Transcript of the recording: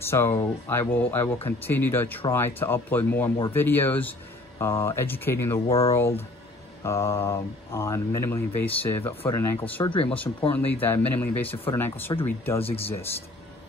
So I will continue to try to upload more and more videos, educating the world on minimally invasive foot and ankle surgery, and most importantly, that minimally invasive foot and ankle surgery does exist.